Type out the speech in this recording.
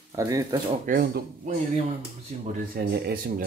Hari ini tes oke untuk pengiriman mesin body CNY E9.